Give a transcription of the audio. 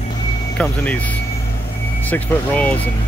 Comes in these 6-foot rolls and